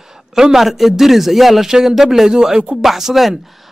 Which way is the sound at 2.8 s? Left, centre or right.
Centre.